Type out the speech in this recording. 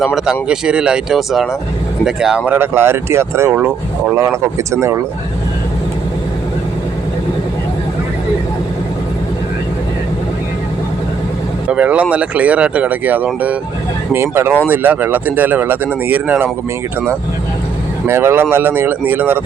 നമ്മുടെ Thangassery light house ആണ്. എന്റെ ക്യാമറയുടെ ക്ലാരിറ്റി അത്രേ ഉള്ളൂ, ഉള്ള കണക്ക് ഒപ്പിച്ചെന്നേ ഉള്ളൂ. ഇപ്പോൾ വെള്ളം നല്ല ക്ലിയർ ആയിട്ട് കിടക്കുക, അതുകൊണ്ട് മീൻ പെടണമെന്നില്ല. വെള്ളത്തിന്റെ അല്ല, വെള്ളത്തിന്റെ നീരിനാണ് നമുക്ക് മീൻ കിട്ടുന്നത്. മേവെള്ളം നല്ല നീല.